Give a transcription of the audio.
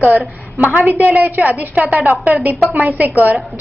महाविद्यालयाचे अधिष्ठाता डॉक्टर दीपक म्हैसेकर.